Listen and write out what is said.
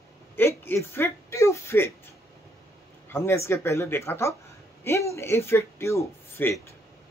एक effective faith, हमने इसके पहले देखा था इनइफेक्टिव फेथ।